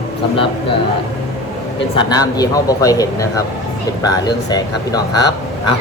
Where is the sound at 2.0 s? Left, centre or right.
Centre.